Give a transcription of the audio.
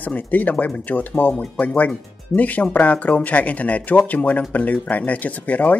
នាទីដើម្បីបញ្ចូលថ្មមួយពេញវិញ។ នេះខ្ញុំប្រើ Chrome ឆែកអ៊ីនធឺណិតជាប់ជាមួយនឹងពន្លឺ brightness 70%